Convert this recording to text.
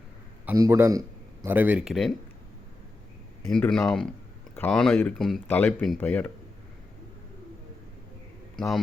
அன்புடன் வரவேற்கிறேன். இன்று நாம் காண இருக்கும் தலைப்பின் பெயர், நாம்.